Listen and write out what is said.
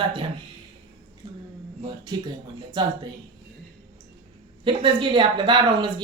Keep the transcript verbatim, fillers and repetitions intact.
जात्यान. बर ठीक आहे म्हणलं, चालतंय. इथनच गेली, आपल्या दारावूनच.